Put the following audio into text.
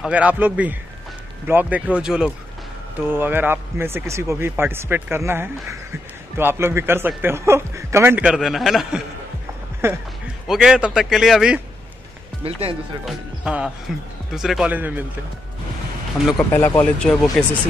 अगर आप लोग भी ब्लॉग देख रहे हो जो लोग, तो अगर आप में से किसी को भी पार्टिसिपेट करना है तो आप लोग भी कर सकते हो, कमेंट कर देना, है ना। ओके, तब तक के लिए अभी मिलते हैं दूसरे कॉलेज में। हाँ, दूसरे कॉलेज में मिलते हैं। हम लोग का पहला कॉलेज जो है वो KCC।